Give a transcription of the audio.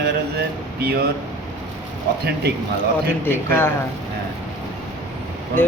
করো যে pure authentic মাল। Authentic, হ্যাঁ। হ্যাঁ।